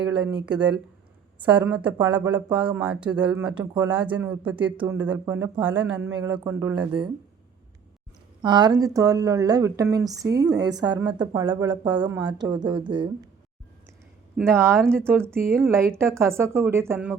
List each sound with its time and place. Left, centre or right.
0.1 s speech: centre
8.4 s speech: centre
12.0 s speech: centre
12.4 s speech: centre
14.3 s speech: centre
14.8 s speech: centre
15.0 s speech: centre